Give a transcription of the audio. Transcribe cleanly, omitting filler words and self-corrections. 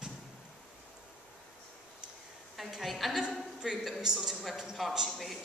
Okay, another group that we sort of work in partnership with